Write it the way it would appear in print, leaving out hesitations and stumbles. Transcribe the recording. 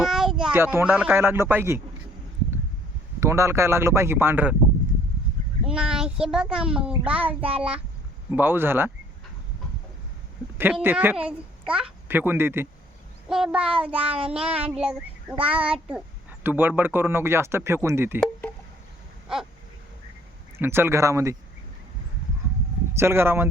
त्या तोंडाला काय लागलं पाहिजे? तोंडाला काय लागलं पाहिजे पांढरं? नाही, हे बघा मग बाव झाला. बाऊ झाला. फेक ते, फेक. का? फेकून देते. मी बाव झाला, मी आणलं गावातून. तू बडबड करू नको जास्त, फेकून देते. आणि चल घरामध्ये, चल घरामध्ये.